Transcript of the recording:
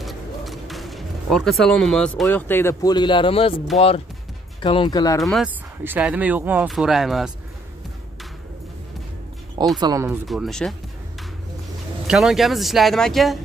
Orqa salonimiz, oyoq tagida poliklarimiz bor, kolonkalarimiz ishlaydimi yo'qmi hozir so'raymiz. Old salonimizni ko'rinishi. Kolonkamiz ishlaydimi aka?